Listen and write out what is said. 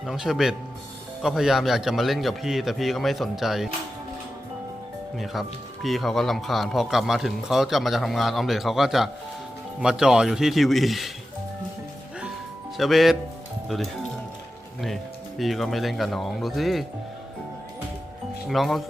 น้องเชอร์เบต ก็พยายามอยากจะมาเล่นกับพี่ แต่พี่ก็ไม่สนใจ นี่ครับ พี่เขาก็รำคาญพอกลับมาถึงเขากลับมาจากทำงานออมเล็ตเขาก็จะ มาจ่ออยู่ที่ทีวี เชอร์เบตดูดิ นี่ พี่ก็ไม่เล่นกับน้องดูสิ น้องเขา